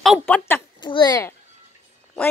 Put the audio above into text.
Oh, what the flip?